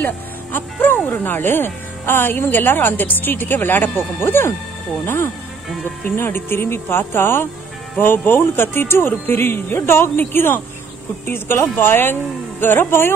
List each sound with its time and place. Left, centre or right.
0.0 s speech: left